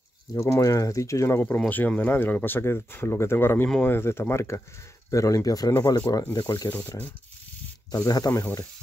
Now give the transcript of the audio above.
Yo, como he dicho, yo no hago promoción de nadie. Lo que pasa es que lo que tengo ahora mismo es de esta marca. Pero limpiafrenos vale de cualquier otra, ¿eh? Tal vez hasta mejores.